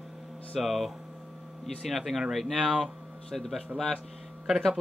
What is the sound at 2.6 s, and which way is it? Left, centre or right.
Speech, right.